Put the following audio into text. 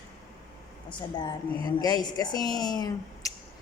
Pasadahan mo. Ayan guys, kasi.